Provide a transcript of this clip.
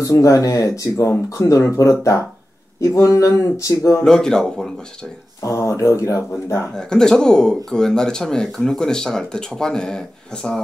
순간에 지금 큰 돈을 벌었다. 이분은 지금 luck이라고 보는 것이죠, 저희는. Luck이라고 본다. 네, 근데 저도 그 옛날에 처음에 금융권에 시작할 때 초반에 회사